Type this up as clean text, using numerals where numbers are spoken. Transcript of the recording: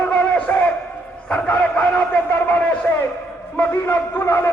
দরবারে এসে, সরকারে কায়নাতের দরবারে এসে মদিনার দুলালের।